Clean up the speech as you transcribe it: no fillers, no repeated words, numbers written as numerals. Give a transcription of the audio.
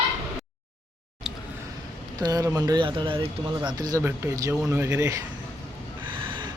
तर मंडळी, आता डायरेक्ट तुम्हाला रात्रीचं भेटतोय जेवण वगैरे.